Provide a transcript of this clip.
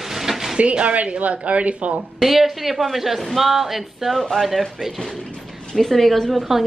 See, already, look, already full. New York City apartments are small and so are their fridges. Mis amigos, we're calling